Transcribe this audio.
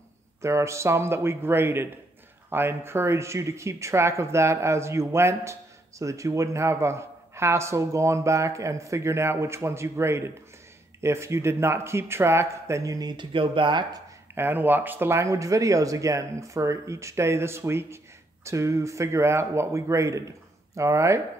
There are some that we graded. I encouraged you to keep track of that as you went so that you wouldn't have a hassle going back and figuring out which ones you graded. If you did not keep track, then you need to go back and watch the language videos again for each day this week to figure out what we graded. All right?